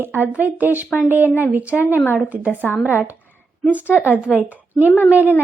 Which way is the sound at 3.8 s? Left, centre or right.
Left.